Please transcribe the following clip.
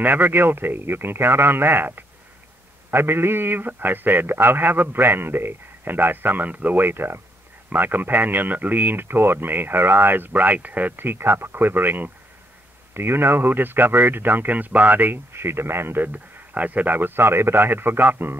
Never guilty. You can count on that. I believe, I said, I'll have a brandy, and I summoned the waiter. My companion leaned toward me, her eyes bright, her teacup quivering. Do you know who discovered Duncan's body? She demanded. I said I was sorry, but I had forgotten.